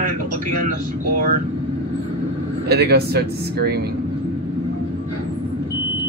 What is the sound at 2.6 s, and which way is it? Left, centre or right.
Speech, right.